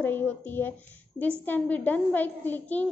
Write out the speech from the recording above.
रही होती है। This can be done by clicking।